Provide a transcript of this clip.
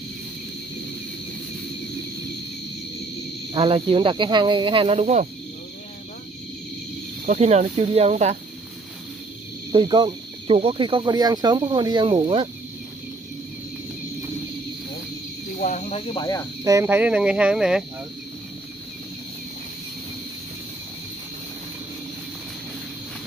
À là chiều anh đặt cái hang nó đúng không? Có khi nào nó chưa đi ăn không ta? Tùy con, chuột có khi có con đi ăn sớm, có con đi ăn muộn á. Ủa, đi qua không thấy cái bẫy à? Đây em thấy đây là ngay hang nè. Ừ.